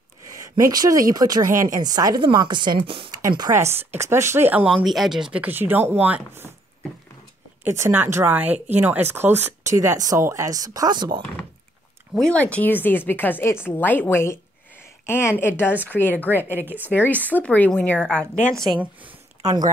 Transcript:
Make sure that you put your hand inside of the moccasin and press, especially along the edges, because you don't want it to not dry, you know, as close to that sole as possible. We like to use these because it's lightweight and it does create a grip. And it gets very slippery when you're dancing on grass.